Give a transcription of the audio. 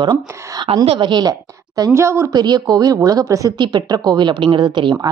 வரும். அந்த வகையில் தஞ்சாவூர் பெரிய கோவில் உலக பிரசித்தி பெற்ற கோவில் அப்படிங்கிறது தெரியும்.